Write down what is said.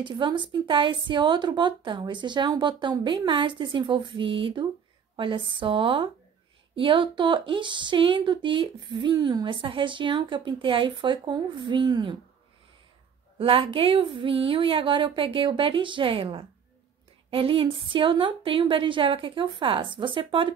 Vamos pintar esse outro botão. Esse já é um botão bem mais desenvolvido, olha só. E eu tô enchendo de vinho. Essa região que eu pintei aí foi com o vinho. Larguei o vinho e agora eu peguei o berinjela. Eliene, se eu não tenho berinjela, o que que eu faço? Você pode